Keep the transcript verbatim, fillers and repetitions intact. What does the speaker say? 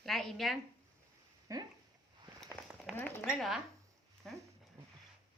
ลาอิ่มยัง ฮะ ฮะอิ่มแล้วเหรอ ฮะ